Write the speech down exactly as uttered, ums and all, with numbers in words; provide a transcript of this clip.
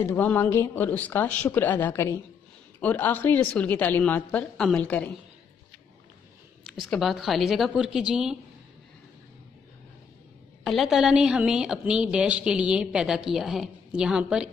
दुआ मांगें और उसका शुक्र अदा करें और आखिरी रसूल की तालीमात पर अमल करें। उसके बाद खाली जगह पुर कीजिए। अल्लाह ताला ने हमें अपनी डैश के लिए पैदा किया है। यहाँ पर।